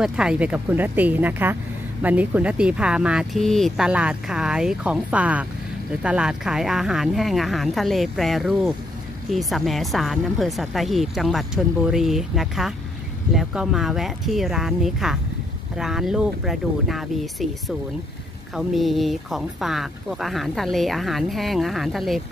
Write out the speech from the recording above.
ไทยไปกับคุณรตีนะคะ วันนี้คุณรตีพามาที่ตลาดขายของฝาก หรือตลาดขายอาหารแห้งอาหารทะเลแปรรูป ที่แสมสารอำเภอสัตหีบจังหวัดชลบุรีนะคะ แล้วก็มาแวะที่ร้านนี้ค่ะ ร้านลูกประดู่นาวี 40 เขามีของฝากพวกอาหารทะเลอาหารแห้งอาหารทะเล